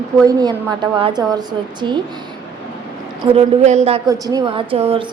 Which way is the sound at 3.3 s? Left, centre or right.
Right.